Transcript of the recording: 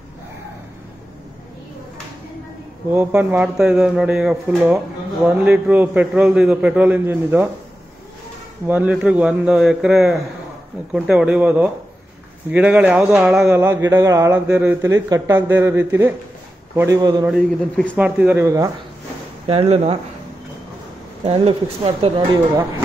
Open ಮಾಡ್ತಾ ಇದ್ದಾರೆ ನೋಡಿ ಈಗ ಫುಲ್ಲು. 1 ಲೀಟ್ರು ಪೆಟ್ರೋಲ್ದು ಇದು, ಪೆಟ್ರೋಲ್ ಇಂಜಿನ್ ಇದು. 1 ಲೀಟ್ರಿಗೆ 1 ಎಕರೆ ಕುಂಟೆ ಹೊಡಿಬೋದು. ಗಿಡಗಳು ಯಾವುದೂ ಹಾಳಾಗಲ್ಲ, ಗಿಡಗಳು ಹಾಳಾಗದೇ ಇರೋ ರೀತಿಲಿ, ಕಟ್ಟಾಗದೇ ಇರೋ ರೀತಿಲಿ ಹೊಡಿಬೋದು ನೋಡಿ. ಈಗ ಇದನ್ನು ಫಿಕ್ಸ್ ಮಾಡ್ತಿದ್ದಾರೆ ಇವಾಗ, ಹ್ಯಾಂಡ್ಲನ್ನ ಹ್ಯಾಂಡ್ಲು ಫಿಕ್ಸ್ ಮಾಡ್ತಾರೆ ನೋಡಿ ಇವಾಗ.